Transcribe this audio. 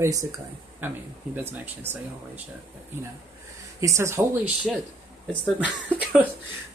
Basically. I mean, he doesn't actually say holy shit, but you know. He says, holy shit. It's the...